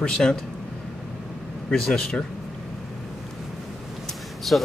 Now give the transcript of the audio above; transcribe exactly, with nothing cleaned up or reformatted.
Percent resistor. So the